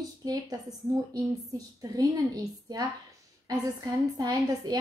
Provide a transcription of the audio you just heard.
Nicht lebt, dass es nur in sich drinnen ist, ja. Also es kann sein, dass er